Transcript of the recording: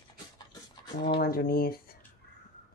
All underneath.